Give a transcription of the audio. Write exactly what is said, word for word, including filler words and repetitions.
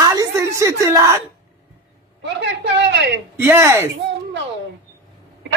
Alison Shettiland? Professor. Yes. No, no.